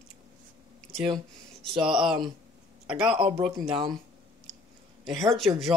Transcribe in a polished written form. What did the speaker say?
Too. So, I got all broken down. It hurts your jaw.